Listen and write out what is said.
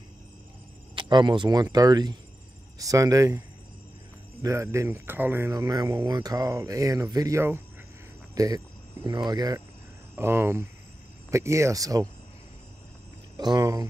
Almost 1:30 Sunday that I didn't call in a 911 call and a video that, you know, I got. But yeah, so.